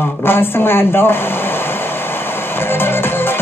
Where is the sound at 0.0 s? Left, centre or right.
Left.